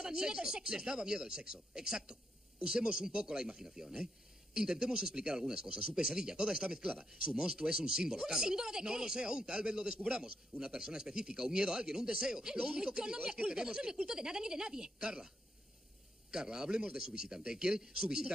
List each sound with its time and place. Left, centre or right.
0.0 s speech: right